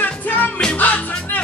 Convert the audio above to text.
Tell me what's her name?